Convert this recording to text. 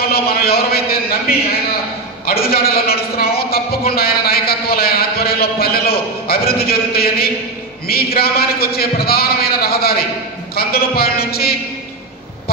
మనం ఎవరైతే నమ్మి ఆయన అడుగుజాడల్లో నడుస్తున్నామో తప్పకుండా ఆయన నాయకత్వంలో, ఆయన ఆధ్వర్యంలో పల్లెలో అభివృద్ధి జరుగుతాయని, మీ గ్రామానికి వచ్చే ప్రధానమైన రహదారి కందులపాడు నుంచి